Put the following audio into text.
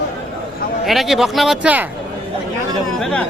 এটা কি বকনা বাচ্চা?